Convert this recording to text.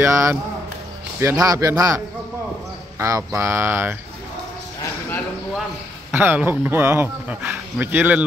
เปลี่ยนท่าเปลี่ยนท่า อ้าวไป มาลงนวม ลงนวม เมื่อกี้เล่น